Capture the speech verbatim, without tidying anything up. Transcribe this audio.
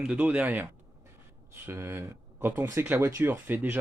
De dos derrière. Ce- Quand on sait que la voiture fait déjà